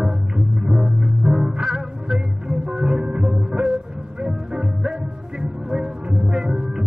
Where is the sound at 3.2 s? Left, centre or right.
Centre.